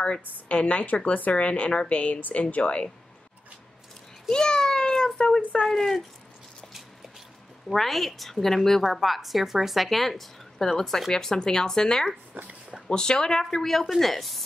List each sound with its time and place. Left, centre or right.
0.6 s a woman's voice: left
1.9 s a woman's voice: left
4.3 s a child's voice: centre
5.7 s a woman's voice: centre
7.7 s a child's voice: centre